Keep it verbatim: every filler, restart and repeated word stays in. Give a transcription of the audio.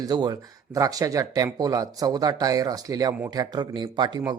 जवळ द्राक्षाच्या टेम्पोला चौदा टायर असलेल्या मोठ्या ट्रकने पाठीमागून.